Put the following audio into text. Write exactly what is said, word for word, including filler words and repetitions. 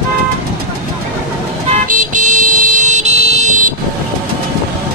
(no speech)